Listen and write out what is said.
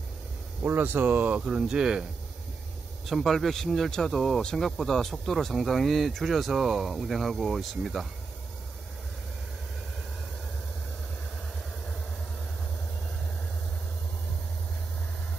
올라서 그런지 1810열차도 생각보다 속도를 상당히 줄여서 운행하고 있습니다.